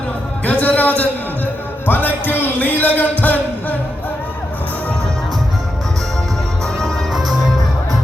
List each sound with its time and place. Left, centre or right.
0.4 s a sound: left
1.9 s music: left
7.1 s music: centre